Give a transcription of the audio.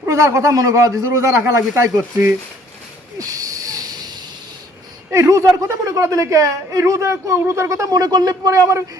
রোজার কথা মনে করা দিছি, রোজা রাখা লাগবে তাই করছি। এই রোজার কথা মনে করা দিলে কে? এই রোজার কথা মনে করলে পরে আমার।